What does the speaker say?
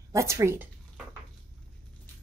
Let's read.